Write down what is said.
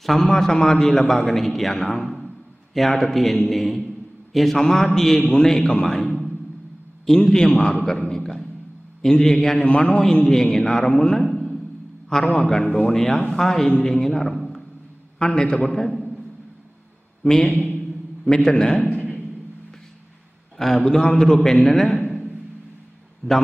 සම්මා සමාධිය ලබාගෙන හිටියා නම් එයාට තියෙන්නේ ඒ සමාධියේ ගුණ එකමයි, ඉන්ද්‍රිය මාරු කරන එකයි. ඉන්ද්‍රිය කියන්නේ මනෝ ඉන්ද්‍රියෙන් එන අරමුණ හරවා ගන්න ඕනේ එයා කාය ඉන්ද්‍රියෙන් එන අරමුණ. අන්න එතකොට මේ මෙතන බුදුහාමුදුරුවෝ පෙන්නන.